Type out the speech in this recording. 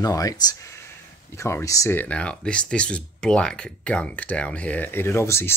Night, you can't really see it now. This was black gunk down here. It had obviously